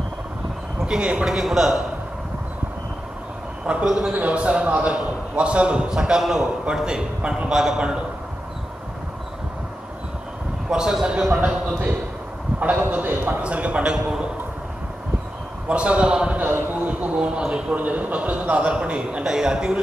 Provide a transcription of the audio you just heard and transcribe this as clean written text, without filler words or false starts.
ముఖ్యంగా ఇప్పటికీ కూడా ప్రకృతి మీద వ్యవసాయాన్ని ఆధారపడడం, వర్షాలు సకాలంలో పడితే పంటలు బాగా పండడం, వర్షాలు సరిగ్గా పడకపోతే పంటలు సరిగ్గా పండకపోవడం, వర్షాధారం అన్నట్టుగా ఎక్కువ భూములు మనం చెప్పుకోవడం జరిగింది. ప్రకృతి మీద ఆధారపడి అంటే అతివృష్టి.